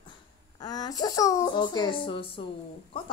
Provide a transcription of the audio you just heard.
Susu. Oke, susu. Kok.